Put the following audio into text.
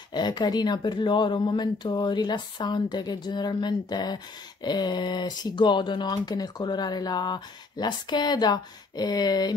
carina per loro, un momento rilassante che generalmente si godono anche nel colorare la scheda.